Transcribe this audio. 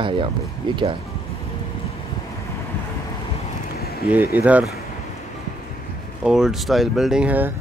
है यहाँ पे, ये क्या है? ये इधर old style building है।